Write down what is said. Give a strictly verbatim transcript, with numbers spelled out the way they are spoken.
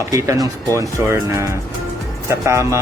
Makita ng sponsor na sa tama.